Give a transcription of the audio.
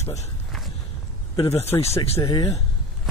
But a bit of a 360 here.